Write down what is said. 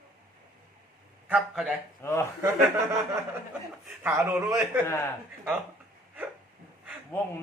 ครับ เข้าใจ เออ หาโดนด้วย เอา วง